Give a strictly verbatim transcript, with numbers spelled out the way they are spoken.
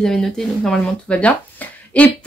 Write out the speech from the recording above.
Avais notés, donc normalement tout va bien. Et